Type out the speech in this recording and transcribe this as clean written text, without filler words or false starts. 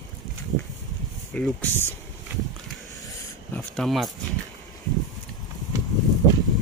Люкс. Автомат.